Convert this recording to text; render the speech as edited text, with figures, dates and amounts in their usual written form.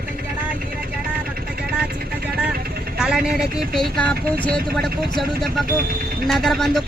జడ, ఈర జడ, రక్త జడ, చీత జడ, తలనేడకి, పెయికాపు, చేతి పడకు, చెడు దెబ్బకు, నదరబందు.